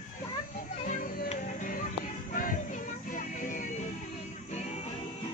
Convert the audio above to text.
Sa akin na lang. Sa akin na lang. Kuha ka na lang.